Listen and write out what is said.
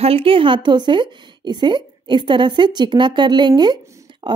हल्के हाथों से इसे इस तरह से चिकना कर लेंगे।